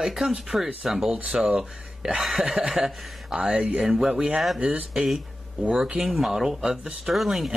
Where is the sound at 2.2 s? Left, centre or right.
Centre.